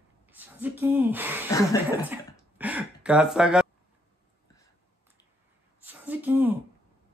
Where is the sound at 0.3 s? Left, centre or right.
Centre.